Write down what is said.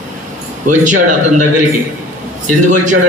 వచ్చాడు అతని దగ్గరికి. ఎందుకు వచ్చాడు?